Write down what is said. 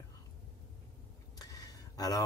Alors,